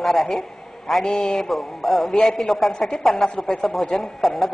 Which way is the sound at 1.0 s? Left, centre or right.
Left.